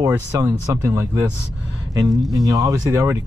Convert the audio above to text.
Is selling something like this, and you know, obviously they already